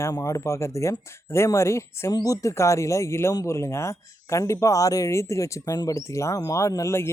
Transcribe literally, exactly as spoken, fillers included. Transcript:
மாடு பார்க்கறதுக்கு. அதே மாதிரி செம்பூத்து காரியில் இளம் பொருளுங்க. கண்டிப்பாக ஆறு ஏழு ஈத்துக்கு வச்சு பயன்படுத்திக்கலாம். மாடு நல்ல.